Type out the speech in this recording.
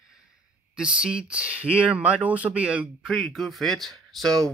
The seat here might also be a pretty good fit. So